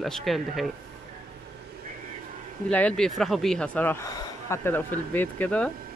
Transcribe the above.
الاشكال دي هي دي العيال بيفرحوا بيها صراحة، حتى لو في البيت كده.